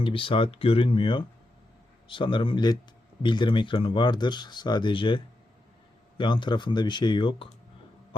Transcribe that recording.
Bir saat görünmüyor. Sanırım LED bildirim ekranı vardır. Sadece yan tarafında bir şey yok.